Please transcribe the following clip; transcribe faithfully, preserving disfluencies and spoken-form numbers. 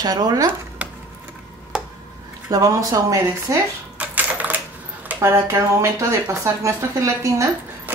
Charola la vamos a humedecer para que al momento de pasar nuestra gelatina.